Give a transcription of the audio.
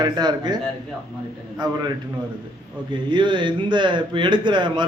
கரெக்டாக இருக்குது. கரெக்டாக இருக்குது. அப்புறமா ரிட்டர்ன். அப்புறம் ரிட்டர்ன் வருது. ஓகே. இது இந்த இப்போ எடுக்கிற.